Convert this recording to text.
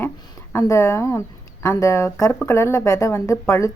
அந்த அந்த கருப்பு கலரில் விதை வந்து.